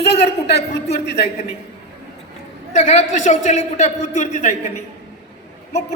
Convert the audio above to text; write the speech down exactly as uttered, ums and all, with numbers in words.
तुझं घर कुठं आहे? पृथ्वीवरती जाय का नाही? त्या घरातलं शौचालय कुठे आहे? पृथ्वीवरती जाय का नाही? मग.